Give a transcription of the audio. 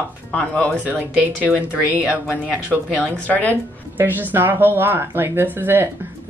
On what was it, like day 2 and 3 of when the actual peeling started? There's just not a whole lot. Like, this is it.